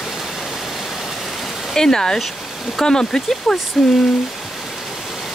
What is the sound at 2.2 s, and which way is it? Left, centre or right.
Speech, centre.